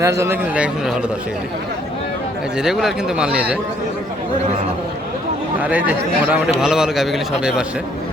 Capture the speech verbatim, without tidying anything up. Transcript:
কেনার জন্য কিন্তু দেখাশোনা ভালো দর্শক এটি। এই যে রেগুলার কিন্তু মাল নিয়ে যায়। আর এই যে মোটামুটি ভালো ভালো গাভিগুলি সব এ পাশে।